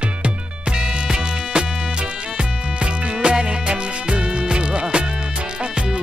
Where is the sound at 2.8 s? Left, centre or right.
Right.